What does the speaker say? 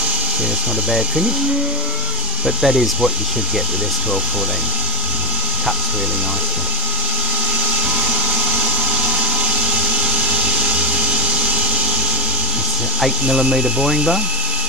See, that's not a bad finish, but that is what you should get with S1214. Cuts really nicely. It's an 8mm boring bar.